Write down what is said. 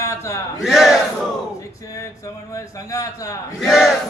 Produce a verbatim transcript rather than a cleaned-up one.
विजय असो. शिक्षक समन्वय संघाचा.